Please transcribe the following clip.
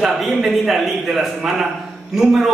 La bienvenida al Leak de la semana número